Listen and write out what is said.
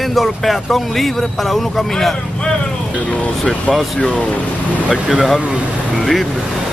El peatón libre para uno caminar. Los espacios hay que dejarlos libres.